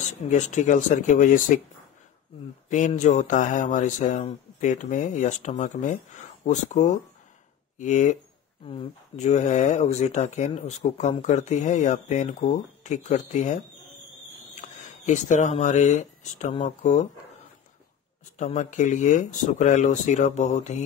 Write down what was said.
Gastric ulcer की वजह से पेन जो होता है हमारे पेट में या स्टमक में, उसको ये जो है ऑक्सीटाकेन उसको कम करती है या पेन को ठीक करती है। इस तरह हमारे स्टमक के लिए सुक्रालोज सिरप बहुत ही।